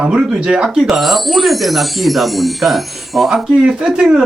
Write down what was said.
아무래도 이제 악기가 오래된 악기이다 보니까 악기 세팅을